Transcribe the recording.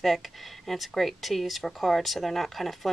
Thick, and it's great to use for cards so they're not kind of flimsy.